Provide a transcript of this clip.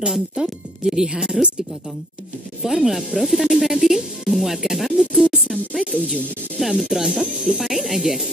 Rontok jadi harus dipotong. Formula Pro Vitamin Pantene menguatkan rambutku sampai ke ujung. Rambut rontok, lupain aja.